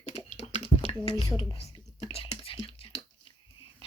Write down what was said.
오, 이 소리 보세요. 찰랑찰랑찰랑.